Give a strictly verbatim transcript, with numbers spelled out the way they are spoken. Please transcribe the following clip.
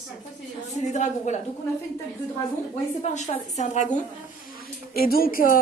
C'est les dragons, voilà. Donc on a fait une tête de dragon. Oui, c'est pas un cheval, c'est un dragon. Et donc... Euh,